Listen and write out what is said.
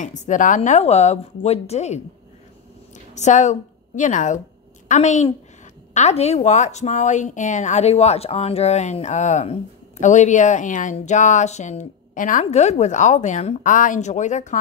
That I know of would do. So, you know, I mean, I do watch Molly and I do watch Andra and Olivia and Josh, and I'm good with all them. I enjoy their content.